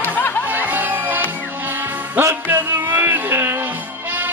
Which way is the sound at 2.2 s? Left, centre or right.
Right.